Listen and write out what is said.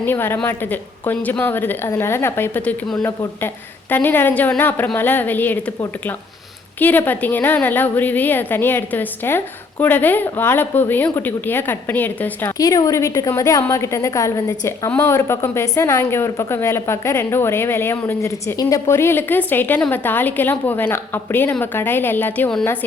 தண்ணி வரமாட்டுது, கொஞ்சமாக வருது. அதனால் நான் பைப்பை தூக்கி முன்னே போட்டேன். தண்ணி நிறைஞ்ச உடனே அப்புறமால வெளியே எடுத்து போட்டுக்கலாம். கீரை பார்த்திங்கன்னா நல்லா உருவி அதை தனியாக எடுத்து வச்சிட்டேன். கூடவே வாழைப்பூவையும் குட்டி குட்டியாக கட் பண்ணி எடுத்து வச்சிட்டேன். கீரை உருவிட்டு இருக்கும் போதே அம்மா கிட்டேருந்து கால் வந்துச்சு. அம்மா ஒரு பக்கம் பேச, நான் இங்கே ஒரு பக்கம் வேலை பார்க்க, ரெண்டும் ஒரே வேலையாக முடிஞ்சிருச்சு. இந்த பொரியலுக்கு ஸ்ட்ரைட்டாக நம்ம தாளிக்கெல்லாம் போவேணாம். அப்படியே நம்ம கடாயில் எல்லாத்தையும் ஒன்றா.